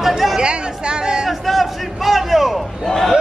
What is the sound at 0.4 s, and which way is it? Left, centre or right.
Chatter, right.